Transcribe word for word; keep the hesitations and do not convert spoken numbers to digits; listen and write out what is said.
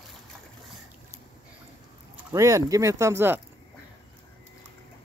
Ren, give me a thumbs up.